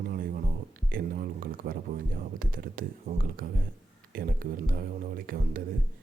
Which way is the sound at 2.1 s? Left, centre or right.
Right.